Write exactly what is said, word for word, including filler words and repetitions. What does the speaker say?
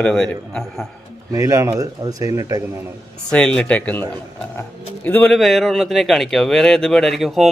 വരും. മെയിലാണത്, അത് സെയിലിനിട്ടേക്കുന്നതാണ്. സെയിലിനിട്ടേക്കുന്നതാണ്. ഇതുപോലെ വേറെ ഒരെണ്ണത്തിനെ കാണിക്കാം. വേറെ ഏത് ബേഡായിരിക്കും? ഹോം.